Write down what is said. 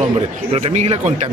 Hombres, pero también es la contaminación.